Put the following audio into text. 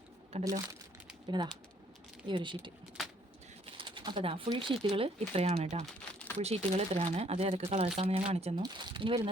കണ്ടല്ലോ. പിന്നെ ദാ ഈ ഒരു ഷീറ്റ്. അപ്പോൾ ദാ ഫുൾ ഷീറ്റുകൾ ഇത്രയാണ് കേട്ടോ. ഫുൾ ഷീറ്റുകൾ ഇത്രയാണ്. അത് ഏതൊക്കെ കളേഴ്സാണെന്ന് ഞാൻ കാണിച്ചു തന്നു. ഇനി വരുന്നത്.